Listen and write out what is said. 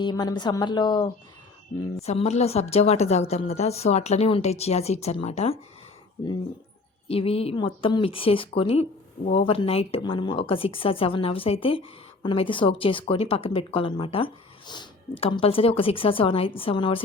మనం సమ్మర్లో సబ్జా వాటర్ తాగుతాం కదా, సో అట్లనే ఉంటాయి చియా సీడ్స్ అనమాట. ఇవి మొత్తం మిక్స్ చేసుకొని ఓవర్ నైట్ మనము ఒక 6 or 7 hours అయితే మనమైతే సోక్ చేసుకొని పక్కన పెట్టుకోవాలన్నమాట. కంపల్సరీ ఒక 6 or 7 hours.